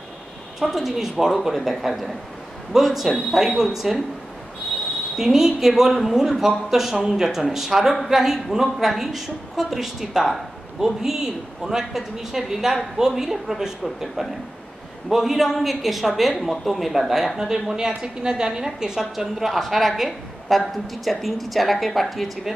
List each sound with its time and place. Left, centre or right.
0.6 s a man's voice: centre
5.1 s a man's voice: centre
19.1 s a woman's voice: centre